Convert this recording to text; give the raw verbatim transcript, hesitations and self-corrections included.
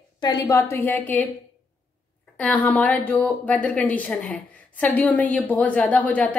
पहली बात तो यह है कि हमारा जो वेदर कंडीशन है, सर्दियों में ये बहुत ज़्यादा हो जाता है।